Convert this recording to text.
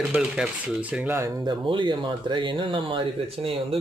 Herbal capsule, சரிங்களா? இந்த மூலிகை மாத்திரை என்னென்ன மாதிரி பிரச்சனையை வந்து